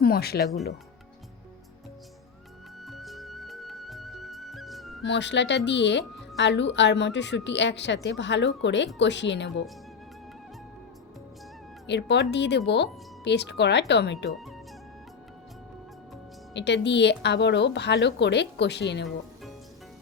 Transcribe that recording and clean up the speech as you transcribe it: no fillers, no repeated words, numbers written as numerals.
মশলাগুলো। মশলাটা দিয়ে আলু আর মটরশুঁটি একসাথে ভালো করে কষিয়ে নেব। এরপর দিয়ে দেব পেস্ট করা টমেটো। এটা দিয়ে আবারও ভালো করে কষিয়ে নেব।